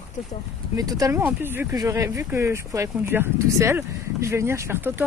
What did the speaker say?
Totor. Mais totalement, en plus, vu que je pourrais conduire tout seul, je vais venir, je vais faire Totor.